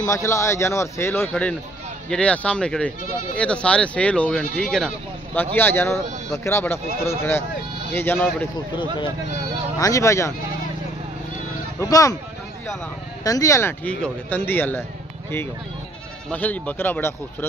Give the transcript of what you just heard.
माशाल्लाह ये जानवर सेल होए खड़े न, जेह्ड़े सामने खड़े, ये तो सारे सेल हो गए, ठीक है ना। बाकी आ जानवर बकरा बड़ा खूबसूरत खड़ा है, ये जानवर बड़े खूबसूरत खड़ा है। हाँ जी भाईजान, हुक्म तंदी वाला, ठीक हो गया, तंदी वाला, ठीक हो। माशाल्लाह जी बकरा बड़ा खूबसूरत।